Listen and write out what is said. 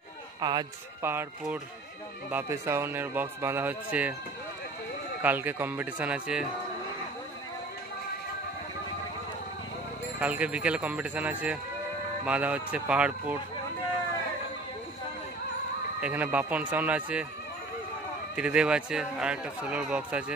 আজ পাহাড়পুর বাপি সাউন্ডের বক্স বাঁধা হচ্ছে, কালকে কম্পিটিশান আছে, কালকে বিকেলে কম্পিটিশান আছে, বাঁধা হচ্ছে পাহাড়পুর। এখানে বাপন সাউন্ড আছে, ত্রিদেব আছে, আর একটা সোলার বক্স আছে।